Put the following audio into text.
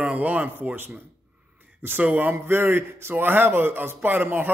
In law enforcement. So I have a spot in my heart.